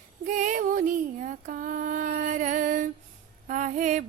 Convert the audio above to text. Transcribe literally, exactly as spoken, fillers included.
घेऊनी आकार आहे.